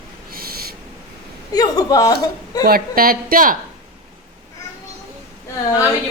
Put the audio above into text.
അയ്യോ, പാവം. പൊട്ടാറ്റോ.